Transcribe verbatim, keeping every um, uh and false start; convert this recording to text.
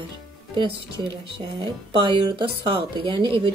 Biraz fikirləşək. Bayırda sağdır. Yəni evə.